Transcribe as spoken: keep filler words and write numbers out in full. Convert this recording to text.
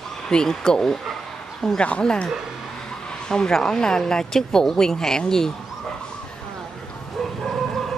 Huyện cựu, không rõ là không rõ là là chức vụ quyền hạn gì.